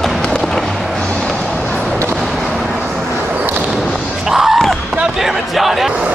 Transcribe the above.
God damn it, Johnny!